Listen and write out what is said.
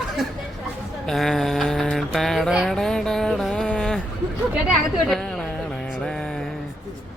ചേട്ടാ, അകത്ത്.